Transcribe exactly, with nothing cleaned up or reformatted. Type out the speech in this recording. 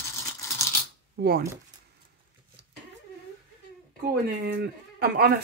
One. Going in, I'm on a